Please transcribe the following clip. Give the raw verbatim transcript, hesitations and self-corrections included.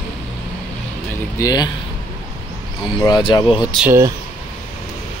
এদিক দিয়ে আমরা যাব হচ্ছে।